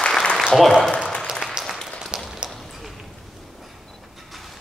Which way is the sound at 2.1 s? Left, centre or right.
Right.